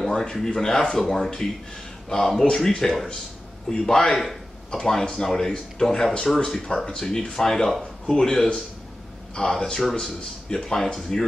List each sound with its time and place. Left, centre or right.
0.1 s speech: centre
4.7 s speech: centre